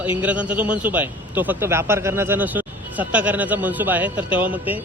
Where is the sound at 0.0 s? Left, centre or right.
Centre.